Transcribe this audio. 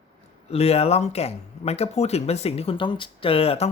เรือล่องแก่ง มันก็พูดถึงเป็นสิ่งที่คุณต้องเจอต้อง